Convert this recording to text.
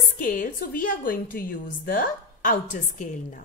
Scale, so we are going to use the outer scale now.